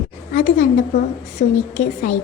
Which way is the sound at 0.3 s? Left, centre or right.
Left.